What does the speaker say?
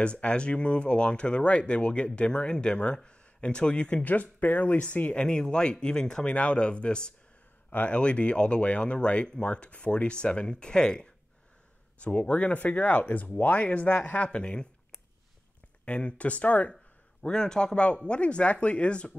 As you move along to the right, they will get dimmer and dimmer until you can just barely see any light even coming out of this LED all the way on the right marked 47K. So what we're going to figure out is why is that happening? And to start, we're going to talk about what exactly is